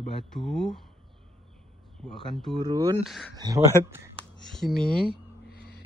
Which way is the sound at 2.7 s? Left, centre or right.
Centre.